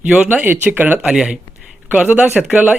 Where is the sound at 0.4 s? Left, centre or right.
Right.